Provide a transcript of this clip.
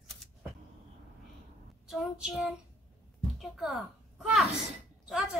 中间这个 cross 抓着。